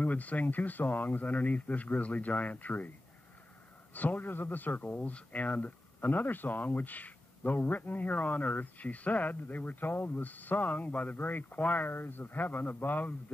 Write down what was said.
We would sing two songs underneath this grizzly giant tree, Soldiers of the Circles, and another song which, though written here on earth, she said they were told was sung by the very choirs of heaven above.